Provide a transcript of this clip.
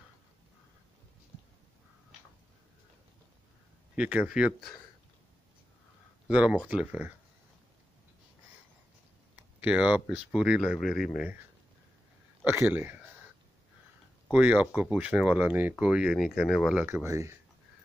ये कैफियत ज़रा मुख्तलिफ है कि आप इस पूरी लाइब्रेरी में अकेले हैं, कोई आपको पूछने वाला नहीं, कोई ये नहीं कहने वाला कि भाई।